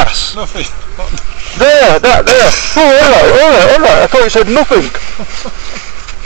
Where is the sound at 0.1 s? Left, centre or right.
Right.